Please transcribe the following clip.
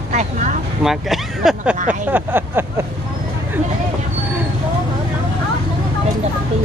តែមក មក មកឡែង។ ទិញតែពី។